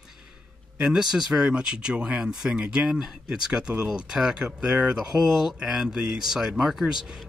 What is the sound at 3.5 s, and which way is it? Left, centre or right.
Speech, right.